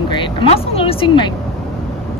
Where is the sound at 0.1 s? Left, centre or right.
Centre.